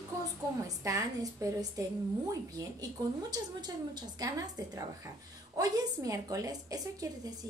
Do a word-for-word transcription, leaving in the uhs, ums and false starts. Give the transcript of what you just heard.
Chicos, ¿cómo están? Espero estén muy bien y con muchas, muchas, muchas ganas de trabajar. Hoy es miércoles, eso quiere decir